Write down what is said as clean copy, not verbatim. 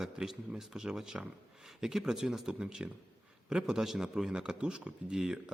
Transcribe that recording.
Електричними споживачами, який працює наступним чином. При подачі напруги на катушку під дією